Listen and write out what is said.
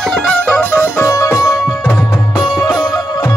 (no speech)